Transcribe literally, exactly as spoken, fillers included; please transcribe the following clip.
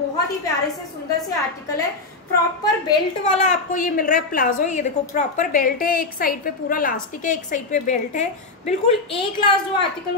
बहुत ही प्यारे से सुंदर से आर्टिकल है। प्रॉपर बेल्ट वाला आपको ये मिल रहा है प्लाजो। ये देखो प्रॉपर बेल्ट है, एक साइड पे पूरा लास्टिक है, एक साइड पे बेल्ट है। बिल्कुल ए क्लास जो आर्टिकल।